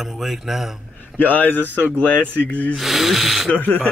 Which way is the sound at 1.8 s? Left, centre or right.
Left.